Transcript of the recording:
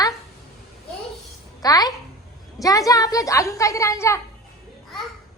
काय? जा जा, आपलं अजून काहीतरी आण जा.